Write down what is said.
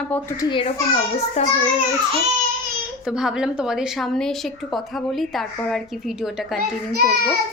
পত্র ঠিক এরকম অবস্থা হয়ে রয়েছে। তো ভাবলাম তোমাদের সামনে এসে একটু কথা বলি, তারপর আর কি ভিডিওটা কন্টিনিউ করব।